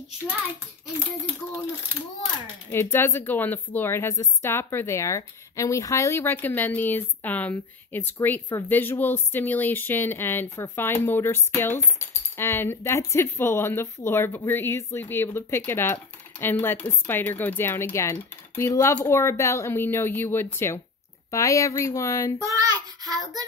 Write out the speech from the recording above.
Try and does it go on the floor? It doesn't go on the floor. It has a stopper there. And we highly recommend these. It's great for visual stimulation and for fine motor skills. And that did fall on the floor, but we're easily be able to pick it up and let the spider go down again. We love Orabelle, and we know you would too. Bye, everyone. Bye. Have a good